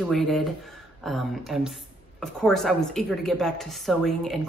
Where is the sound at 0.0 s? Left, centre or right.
Centre.